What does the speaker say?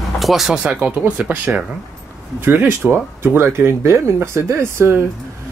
350 euros, c'est pas cher, hein. Tu es riche, toi. Tu roules avec une BM, une Mercedes.